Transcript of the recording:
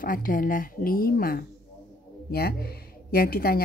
Adalah 5. Ya. Yang ditanya.